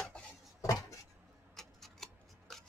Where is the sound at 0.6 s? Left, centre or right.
Left.